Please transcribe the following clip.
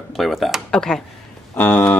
Play with that. Okay.